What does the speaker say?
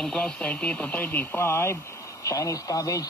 Class 30 to 35. Chinese cabbage.